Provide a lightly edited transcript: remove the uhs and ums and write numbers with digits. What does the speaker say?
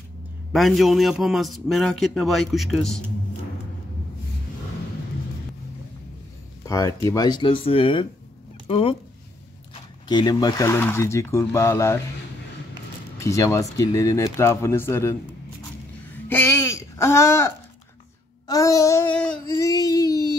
Bence onu yapamaz. Merak etme baykuş kız. Parti başlasın. Hop. Gelin bakalım cici kurbağalar. Pijamaskelilerin etrafını sarın. Hey! Aha! Aa, ıy.